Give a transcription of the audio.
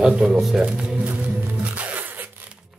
Готовился.